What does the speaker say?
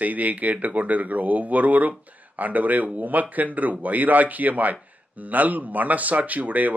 செய்தியை கேட்டுக்கொண்டிருக்கிற ஒவ்வொருவரும் ஆண்டவரே உமக்கென்று வைராக்கியமாய் நல் மனசாட்சி உடைய.